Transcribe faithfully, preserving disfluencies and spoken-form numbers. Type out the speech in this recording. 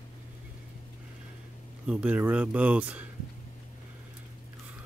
A little bit of rub both.